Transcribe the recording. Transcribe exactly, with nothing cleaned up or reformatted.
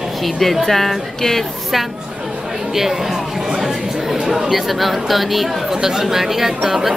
秀酒さん、イエー。皆様本当に今年もありがとうございます。